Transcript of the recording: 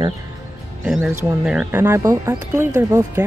And there's one there. And I believe they're both gas.